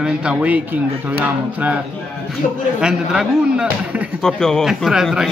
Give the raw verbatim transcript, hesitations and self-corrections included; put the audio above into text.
Ovviamente Awakening troviamo tre End Dragoon Proprio e tre.